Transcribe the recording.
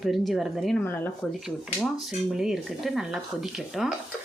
பிரிஞ்சு வரதரையும் நம்ம நல்லா கொதிக்க விட்டுருவோம். சிம்மிலே இருக்கட்டும், நல்லா கொதிக்கட்டும்.